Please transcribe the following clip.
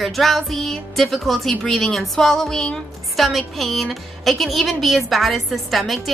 Drowsy, difficulty breathing and swallowing, stomach pain. It can even be as bad as systemic